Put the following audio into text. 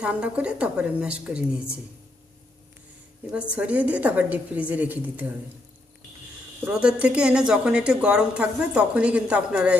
ঠান্ডা করে তারপরে ম্যাশ করে নিয়েছি। এবার ছড়িয়ে দিয়ে তারপর ডিপ ফ্রিজে রেখে দিতে হবে। রোদের থেকে এনে যখন একটু গরম থাকবে তখনই কিন্তু আপনারা।